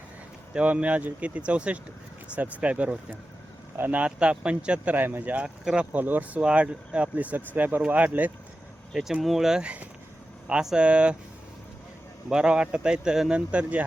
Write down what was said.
तेव्हा मी अजून किती 64 सबस्क्रायबर होते आणि आता 75 आहे, म्हणजे 11 फॉलोअर्स आपले सबस्क्रायबर वाढले. त्याच्यामुळं असं बरं वाटत आहे. तर नंतर जे.